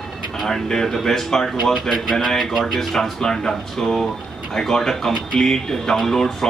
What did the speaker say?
And the best part was that when I got this transplant done, so I got a complete download from